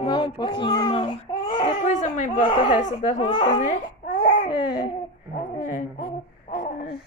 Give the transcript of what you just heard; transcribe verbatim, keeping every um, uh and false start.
Vamos um pouquinho, mão. Depois a mãe bota o resto da roupa, né? É, é, é.